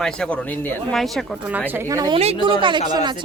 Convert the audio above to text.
Maisha cotton, Indian Maisha cotton. আচ্ছা, এখানে অনেকগুলো কালেকশন আছে।